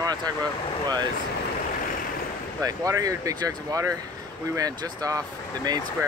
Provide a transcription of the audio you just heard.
I want to talk about was like water here, big jugs of water. We went just off the main square.